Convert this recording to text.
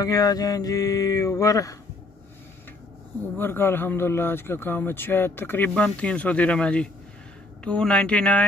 आगे आ जाएं जी उबर। उबर का अल्हम्दुलिल्लाह आज का काम अच्छा है, तकरीबन 300 दिरहम है जी, 299।